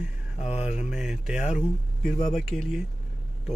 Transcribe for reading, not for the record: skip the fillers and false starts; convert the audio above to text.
और मैं तैयार हूँ पीर बाबा के लिए। तो।